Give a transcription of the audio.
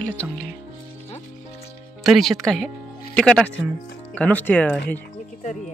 लय चांगले. तरीचेत काय हे तिखट असते मग का नुसते हे? तरी.